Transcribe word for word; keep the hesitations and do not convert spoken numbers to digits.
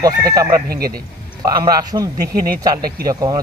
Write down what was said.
বস্তা থেকে আমরা ভেঙে দিই। আমরা আসুন দেখে নেই চালটা কীরকম। আমরা।